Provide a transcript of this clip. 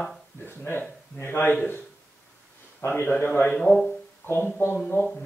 ですね、願いです。阿弥陀如来の根本の。